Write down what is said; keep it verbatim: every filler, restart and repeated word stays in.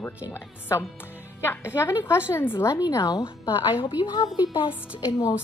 Working with. So yeah, if you have any questions, let me know. But I hope you have the best and most